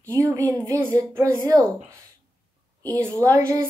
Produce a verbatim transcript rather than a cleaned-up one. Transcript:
You been visit Brazil is largest.